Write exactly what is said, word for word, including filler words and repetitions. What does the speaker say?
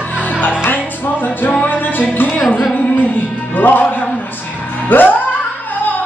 Thanks for the joy that you're giving me. Lord have mercy. Oh!